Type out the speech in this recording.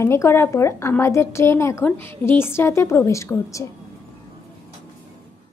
Journey করার পর আমাদের ট্রেন এখন রিষড়াতে প্রবেশ করছে।